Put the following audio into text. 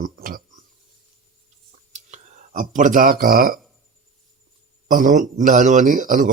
అప్పటిదాకా మనం జ్ఞానం అని అనుకో.